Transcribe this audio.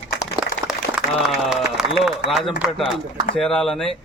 లో రాజంపేట చేరాలని.